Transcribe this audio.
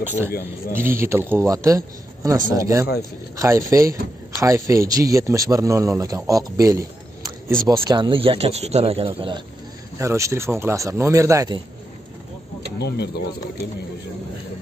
Dvigatel quvvati mana sizlarga Hi-Fi G7100 ekan, oq beli. Iz bosganni yakka tutar ekan akalar. Короче, telefon qilasizlar. Nomerni ayting. Nomerda hozir aka, men o'zim.